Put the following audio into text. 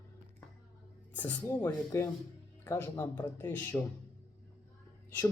Це слово, яке каже нам про те, що